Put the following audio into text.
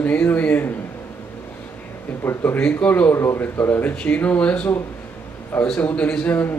Unidos y en Puerto Rico, los restaurantes chinos, eso, a veces utilizan.